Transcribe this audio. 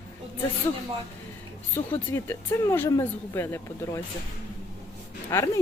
Це сухоцвіти. Це, може, ми згубили по дорозі. Гарний?